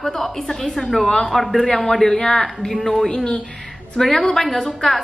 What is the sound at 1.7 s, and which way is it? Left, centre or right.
Speech, centre.